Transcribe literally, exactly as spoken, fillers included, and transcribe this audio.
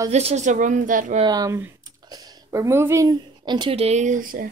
Uh, this is the room that we're um we're moving in two days.